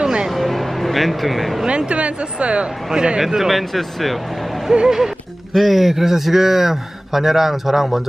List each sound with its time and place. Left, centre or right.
0.0 s music: right
0.3 s vehicle: centre
1.7 s speech: right
2.9 s a man's voice: centre
4.7 s a man's voice: centre
5.5 s a man's voice: centre